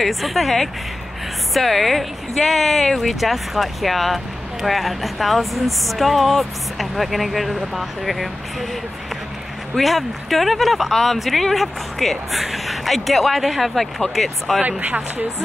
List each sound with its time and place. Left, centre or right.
0.0 s speech: centre
9.8 s speech: centre
14.8 s speech: right